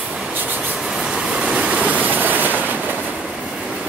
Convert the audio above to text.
(no speech)